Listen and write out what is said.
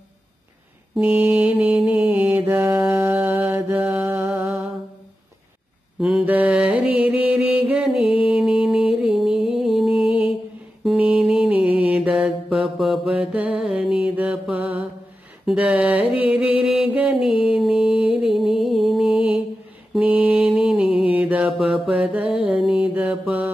నీ ని ని the the the రి రి రి గ ని ని ని రి ని ని ని ని ని the ప ప ప the ని the ప the రి రి రి గ ని ని రి ని ని ని ని ని the ప ప the ని the ప.